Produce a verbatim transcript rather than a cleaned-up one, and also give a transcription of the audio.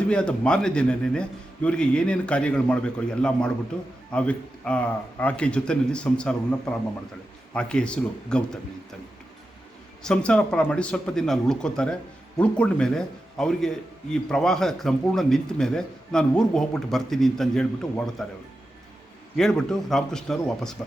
ಮದುವೆಯಾದ ಮಾರನೇ ದಿನನೇ ಇವರಿಗೆ ಏನೇನು ಕಾರ್ಯಗಳು ಮಾಡಬೇಕು ಎಲ್ಲ ಮಾಡಿಬಿಟ್ಟು ಆ ವ್ಯಕ್ತಿ ಆ ಆಕೆ ಜೊತೆಯಲ್ಲಿ ಸಂಸಾರವನ್ನು ಪ್ರಾರಂಭ ಮಾಡ್ತಾಳೆ. ಆಕೆ ಹೆಸರು ಗೌತಮಿ ಅಂತ ಅಂದ್ಬಿಟ್ಟು. ಸಂಸಾರ ಪ್ರಾರಂಭ ಮಾಡಿ ಸ್ವಲ್ಪ ದಿನ ಅಲ್ಲಿ ಉಳ್ಕೋತಾರೆ. ಉಳ್ಕೊಂಡ ಮೇಲೆ ಅವರಿಗೆ ಈ ಪ್ರವಾಹ ಸಂಪೂರ್ಣ ನಿಂತ ಮೇಲೆ ನಾನು ಊರಿಗೆ ಹೋಗ್ಬಿಟ್ಟು ಬರ್ತೀನಿ ಅಂತಂದು ಹೇಳ್ಬಿಟ್ಟು ಓಡ್ತಾರೆ ಅವರು. ಹೇಳ್ಬಿಟ್ಟು ರಾಮಕೃಷ್ಣರು ವಾಪಸ್ ಬರ್ತಾರೆ.